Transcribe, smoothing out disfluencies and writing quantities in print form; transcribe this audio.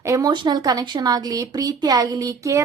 Emotional connection ಆಗ್ಲಿ, ಪ್ರೀತಿ ಆಗ್ಲಿ, care.